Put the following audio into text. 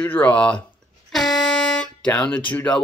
Draw, down to 2 double.